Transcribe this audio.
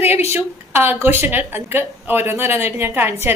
ചെറിയ വിഷു ആഘോഷങ്ങൾ അതൊക്കെ ഓരോന്നോരോന്നായിട്ട് ഞാൻ കാണിച്ചു തരാം.